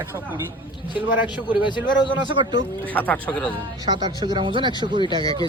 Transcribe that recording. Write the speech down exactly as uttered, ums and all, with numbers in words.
একশো কুড়ি। সিলভার একশো কুড়ি। ভাই, সিলভার ওজন আছে কতটুক? সাত আটশো গ্রাম। সাত আটশো গ্রাম ওজন, একশো কুড়ি টাকা কেজি।